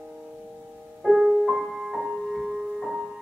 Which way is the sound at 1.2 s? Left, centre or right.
Centre.